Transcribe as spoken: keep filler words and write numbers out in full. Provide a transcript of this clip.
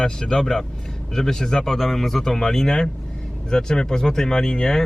Dobra, żeby się zapał, damy mu złotą malinę. Zobaczymy po złotej malinie.